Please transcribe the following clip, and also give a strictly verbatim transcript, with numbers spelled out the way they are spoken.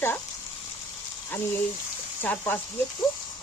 আমি এই চারপাশ দিয়ে একটু।